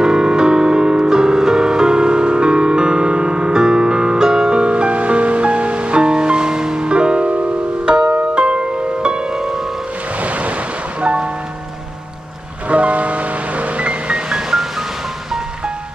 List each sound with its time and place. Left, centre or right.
0.0 s music: centre
9.3 s music: centre
10.2 s vehicle: right
11.0 s music: right
12.6 s music: right